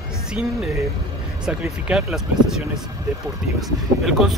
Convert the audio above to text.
sin sacrificar las prestaciones deportivas. El consumo